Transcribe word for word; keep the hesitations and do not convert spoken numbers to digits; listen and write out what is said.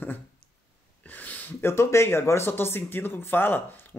Eu tô bem, agora eu só tô sentindo, como que fala?